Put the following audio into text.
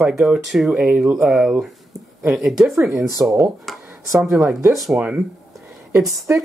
I go to a different insole, something like this one, it's thick.